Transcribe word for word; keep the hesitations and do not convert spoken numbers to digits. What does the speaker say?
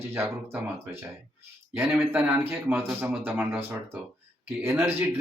जागरूकता महत्त्वाची आहे. या निमित्ताने आणखी एक महत्त्वाचा मुद्दा मांडावासा वाटतो की एनर्जी.